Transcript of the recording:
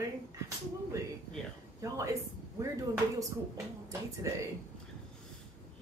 Absolutely. Yeah. Y'all, we're doing video school all day today.